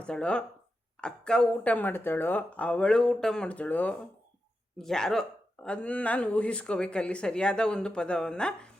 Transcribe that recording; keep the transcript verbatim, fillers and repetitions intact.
ಮಾಡ್ತಾಳೋ, ಅಕ್ಕ ಊಟ ಮಾಡ್ತಾಳೋ, ಅವಳು ಊಟ ಮಾಡ್ತಾಳೋ, ಯಾರೋ ಅದನ್ನ ನಾನು ಊಹಿಸ್ಕೋಬೇಕಲ್ಲಿ ಸರಿಯಾದ ಒಂದು ಪದವನ್ನು.